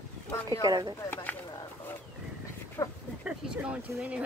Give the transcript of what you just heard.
Kick out of it. She's going to anyway.